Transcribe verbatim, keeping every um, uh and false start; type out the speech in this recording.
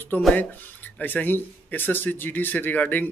दोस्तों मैं ऐसा ही S S C G D से रिगार्डिंग।